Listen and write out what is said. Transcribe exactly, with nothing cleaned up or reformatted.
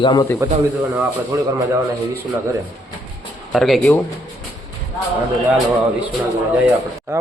ગામ હતું એ પતાવી લીધું અને આપણે થોડીક વારમાં જવાના છે વિશુના ઘરે. તારે કઈ કેવું? વાંધો નહીં, હાલો હવે વિશુના ઘરે જઈએ આપણે.